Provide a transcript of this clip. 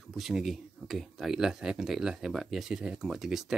Pusing lagi. Okey, tariklah. Saya akan tariklah. Saya buat biasa, saya akan buat 3 step.